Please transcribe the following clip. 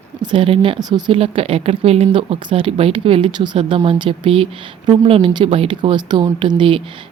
శరణ్య సుశీలక్క ఎక్కడికి వెళ్ళిందో ఒకసారి బయటికి వెళ్ళి చూసేద్దామని చెప్పి రూమ్లో నుంచి బయటకు వస్తూ ఉంటుంది.